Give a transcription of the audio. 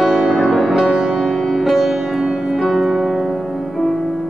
(no speech)